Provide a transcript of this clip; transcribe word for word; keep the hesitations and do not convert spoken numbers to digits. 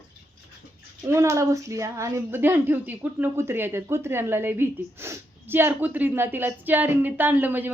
उन्हाला बसली आणि ध्यान ठेवती कुठनं कुत्री येतात. कुत्र्यांना लय भीती. चार कुत्रीत ना तिला चारींनी ताणलं म्हणजे.